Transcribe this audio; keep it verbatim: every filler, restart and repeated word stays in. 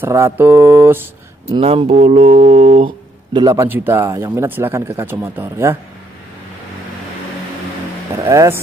seratus enam puluh delapan juta. Yang minat silahkan ke Kacau Motor ya. R S.